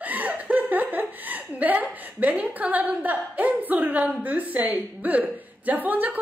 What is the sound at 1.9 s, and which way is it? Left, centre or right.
A woman's voice, right.